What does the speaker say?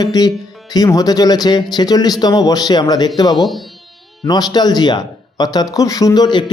একটি থিম হতে চলেছে। 46তম বর্ষে আমরা দেখতে পাবো নস্টালজিয়া, অর্থাৎ খুব সুন্দর একটি।